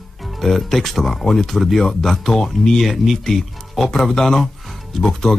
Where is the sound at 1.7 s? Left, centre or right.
Centre.